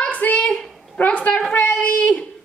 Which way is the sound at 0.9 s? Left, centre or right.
Left.